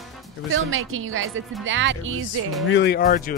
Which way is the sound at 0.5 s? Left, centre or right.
Right.